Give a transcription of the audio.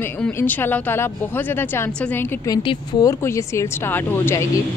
इंशाअल्लाह ताला बहुत ज़्यादा चांसेस हैं कि 24 को ये सेल स्टार्ट हो जाएगी।